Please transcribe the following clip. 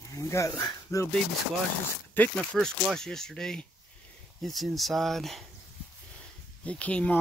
We got little baby squashes. I picked my first squash yesterday. It's inside. It came